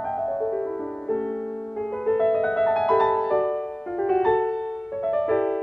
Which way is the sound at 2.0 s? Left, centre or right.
Centre.